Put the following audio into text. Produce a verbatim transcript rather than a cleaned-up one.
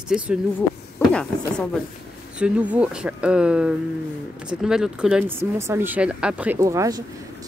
Ce nouveau... Oh là, ça s'envole. Ce nouveau, euh, cette nouvelle eau de Cologne Mont-Saint-Michel après orage.